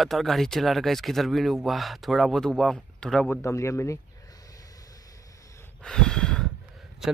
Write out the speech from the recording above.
गाड़ी चला रहा गाइस, किधर भी नहीं हुआ, थोड़ा बहुत हुआ, थोड़ा बहुत दम लिया मैंने।